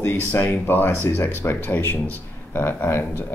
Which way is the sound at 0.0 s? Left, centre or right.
Left.